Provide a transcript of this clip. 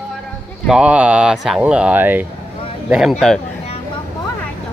Có sẵn rồi, đem từ.